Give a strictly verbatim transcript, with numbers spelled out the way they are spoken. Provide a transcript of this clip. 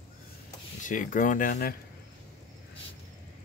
You see it growing down there?